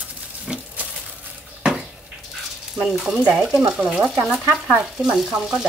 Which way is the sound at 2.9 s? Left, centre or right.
Centre.